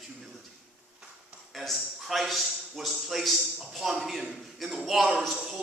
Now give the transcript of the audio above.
Humility. As Christ was placed upon him in the waters of Holy